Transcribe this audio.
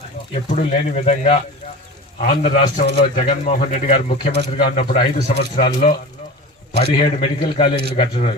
ఎప్పుడూ లేని విధంగా ఆంధ్ర రాష్ట్రంలో జగన్మోహన్ రెడ్డి గారు ముఖ్యమంత్రిగా ఉన్నప్పుడు 5 సంవత్సరాల్లో 17 మెడికల్ కాలేజీలు కట్టడం.